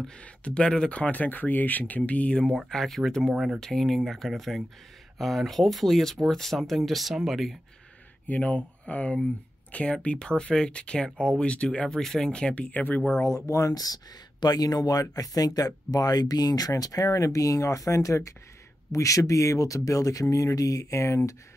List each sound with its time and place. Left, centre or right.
0.2 s speech: centre
1.1 s speech: left
2.5 s speech: centre
8.3 s speech: left
12.0 s speech: centre
12.3 s speech: centre
13.2 s speech: left